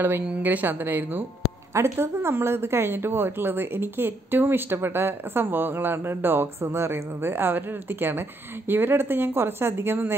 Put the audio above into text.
ഭയങ്കര ശാന്തനായിരുന്നു. അടുത്തത് നമ്മളിത് കഴിഞ്ഞിട്ട് പോയിട്ടുള്ളത് എനിക്ക് ഏറ്റവും ഇഷ്ടപ്പെട്ട സംഭവങ്ങളാണ് ഡോഗ്സ് എന്ന് പറയുന്നത്. അവരുടെ അടുത്തേക്കാണ്. ഇവരുടെ അടുത്ത് ഞാൻ കുറച്ചധികം.